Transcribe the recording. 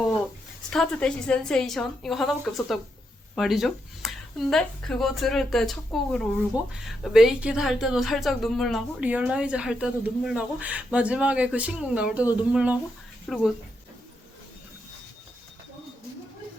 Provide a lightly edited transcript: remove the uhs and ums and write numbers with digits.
Start dash Sensation 이거 하나밖에 없었단 말이죠. 근데 그거 들을 때 첫 곡으로 울고 Make It 할 때도 살짝 눈물 나고 Realize 할 때도 눈물 나고 마지막에 그 신곡 나올 때도 눈물 나고 그리고.